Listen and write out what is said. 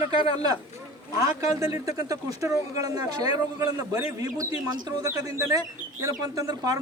ಪ್ರಕಾರ ಅಲ್ಲ. ಆ ಕಾಲದಲ್ಲಿರ್ತಕ್ಕಂಥ ಕುಷ್ಠರೋಗಗಳನ್ನು, ಕ್ಷಯ ರೋಗಗಳನ್ನು ಬರೀ ವಿಭೂತಿ ಮಂತ್ರೋದಕದಿಂದಲೇ ಏನಪ್ಪ ಅಂತಂದ್ರೆ ಪಾರ್.